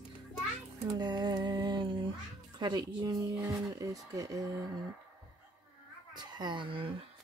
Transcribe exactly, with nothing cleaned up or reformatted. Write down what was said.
And then Credit Union is getting ten.